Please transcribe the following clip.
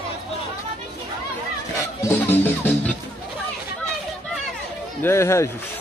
E aí, Regis?